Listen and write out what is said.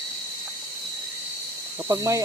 Kapag may